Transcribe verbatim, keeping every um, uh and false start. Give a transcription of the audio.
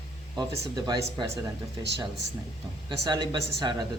Office of the Vice President officials na ito? Kasali ba si Sara?